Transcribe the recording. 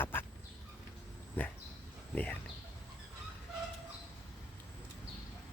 นะ นี่ฮะ